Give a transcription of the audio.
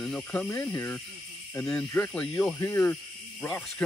And they'll come in here, and then directly you'll hear rocks come.